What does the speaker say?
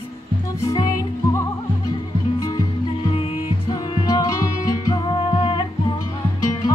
Of St. Paul's, the little old bird woman.